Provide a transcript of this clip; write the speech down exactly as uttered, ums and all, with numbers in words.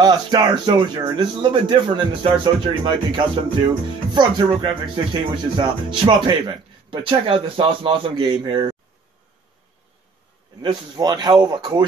Uh, Star Soldier, and this is a little bit different than the Star Soldier you might be accustomed to from TurboGrafx sixteen, which is uh, Shmup Haven. But check out this awesome, awesome game here. And this is one hell of a cool